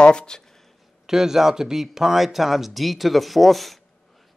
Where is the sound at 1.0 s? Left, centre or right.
Centre.